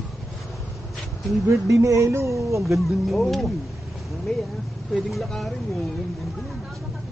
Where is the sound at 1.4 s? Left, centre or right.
Right.